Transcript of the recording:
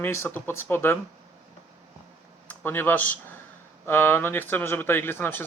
Miejsca tu pod spodem, ponieważ no nie chcemy, żeby ta iglica nam się